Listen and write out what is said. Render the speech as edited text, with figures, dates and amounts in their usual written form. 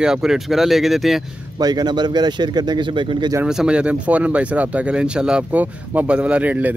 आपको रेट्स वगैरह लेके देते हैं, भाई का नंबर वगैरह शेयर करते हैं, किसी भाई को उनके जानवर समझ आते हैं, फ़ौरन भाई से रब्ता करें, इंशाल्लाह आपको मोहब्बत वाला रेट ले।